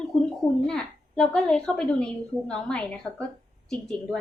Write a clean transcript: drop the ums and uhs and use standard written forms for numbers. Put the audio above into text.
คุ้นๆน่ะ เราก็เลยเข้าไปดูใน YouTube น้องใหม่นะคะ ก็จริง ๆ ด้วย